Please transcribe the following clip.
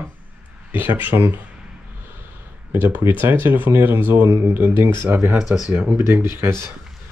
Ich habe schon mit der Polizei telefoniert und so und Dings, wie heißt das hier? Unbedenklichkeits.